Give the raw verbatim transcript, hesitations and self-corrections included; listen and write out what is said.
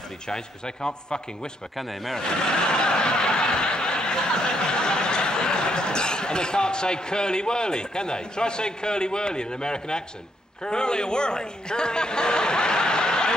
Changed because they can't fucking whisper, can they, Americans? And they can't say curly whirly, can they? Try saying curly whirly in an American accent. Curly whirly. Curly whirly.